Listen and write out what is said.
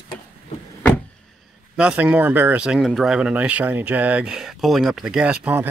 Nothing more embarrassing than driving a nice shiny Jag, pulling up to the gas pump,